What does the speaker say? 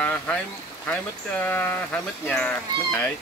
Hái mít nhà, mít nghệ.